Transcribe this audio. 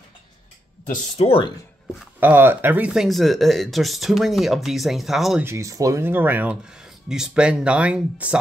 The story. Everything's there's too many of these anthologies floating around. You spend 9